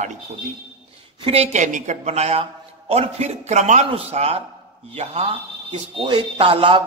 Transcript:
खोदी, फिर एक एनीकट बनाया और फिर क्रमानुसार यहां इसको एक तालाब।